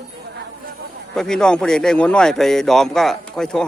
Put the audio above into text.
เพื่อพี่น้องผู้ใดได้งัวน้อยไปดอมก็ค่อยโทร